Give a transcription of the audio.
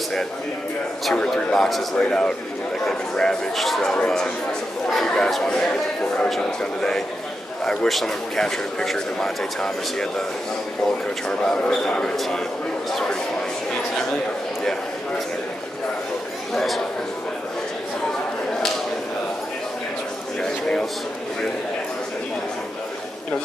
They had 2 or 3 boxes laid out, like they've been ravaged. So a few guys wanted to get the full coaching look done today. I wish someone captured a picture of DeMonte Thomas. He had the whole Coach Harbaugh outfit down to a T. It's pretty funny. Boots and everything? Yeah, boots and everything. Awesome. You got anything else? You good? You know,